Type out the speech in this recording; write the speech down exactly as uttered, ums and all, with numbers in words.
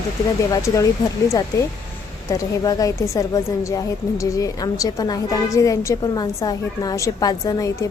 पद्धतीनं देवाची दळी भरली जाते. तर हे बघा, इथे सर्वजण जे आहेत, म्हणजे जे आमचे पण आहेत आणि जे त्यांचे पण माणसं आहेत ना, असे पाच जण इथे.